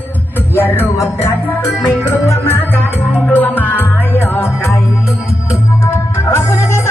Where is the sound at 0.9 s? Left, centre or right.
Left.